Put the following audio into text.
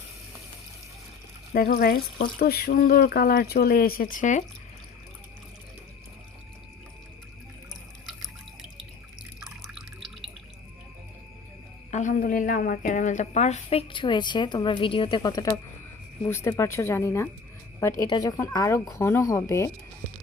দেখো গাইস, কত সুন্দর কালার চলে এসেছে। আলহামদুলিল্লাহ, আমার ক্যারামেলটা পারফেক্ট হয়েছে। তোমরা ভিডিওতে কতটা বুঝতে পারছো জানি না, বাট এটা যখন আরও ঘন হবে।